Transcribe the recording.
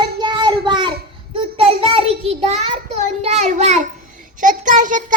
अन्यायावर वार, तू तलवारीची धार, तू अन्यायावर वार. शतका शतका.